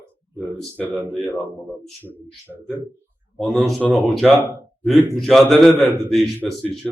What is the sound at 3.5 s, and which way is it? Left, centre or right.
A man's voice, centre.